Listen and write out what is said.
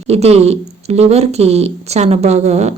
ఇది లివర్కి చాలా బాగా.